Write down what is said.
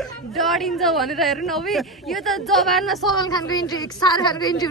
डढिन्छ भनेर हेर्नु न। यो त जवानमा सलमान खानको इन्ट्री, शाहरुख खानको इन्ट्री।